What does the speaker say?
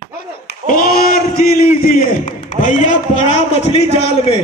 और जी लीजिए भैया, बड़ा मछली जाल में।